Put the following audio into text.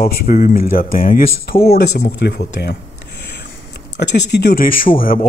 Shops पे भी मिल जाते हैं, ये थोड़े से मुख्तलिफ होते हैं। अच्छा, इसकी जो रेशो है, अब।